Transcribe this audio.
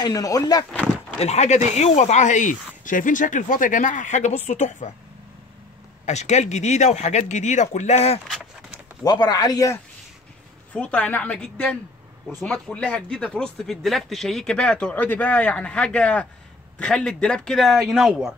ان نقول لك الحاجة دي إيه ووضعها إيه. شايفين شكل الفوطه يا جماعة؟ حاجة بصوا تحفة، اشكال جديدة وحاجات جديدة كلها، وبره عالية، فوطه ناعمة جدا، ورسومات كلها جديدة، ترص في الدولاب تشيكي بقى، تقعدي بقى يعني حاجة تخلي الدولاب كده ينور.